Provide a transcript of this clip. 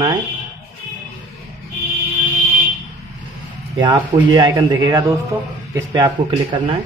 है। यहाँ आपको ये आइकन दिखेगा दोस्तों, इस पे आपको क्लिक करना है।